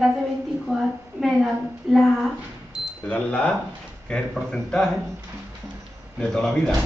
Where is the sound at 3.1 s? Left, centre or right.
Centre.